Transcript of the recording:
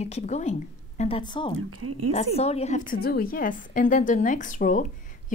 You keep going, and that's all. Okay, easy. That's all you have to do, yes. And then the next row,